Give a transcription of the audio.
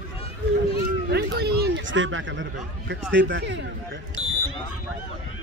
I'm going in. Stay back a little bit. Okay? Stay back for me, okay?